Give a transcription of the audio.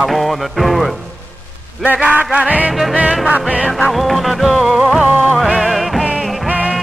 I wanna do it. Like I got angels in my pants, I wanna do it. Hey, hey.